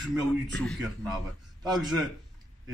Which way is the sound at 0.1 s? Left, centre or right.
Centre.